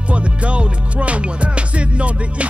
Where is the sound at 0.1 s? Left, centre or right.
Right.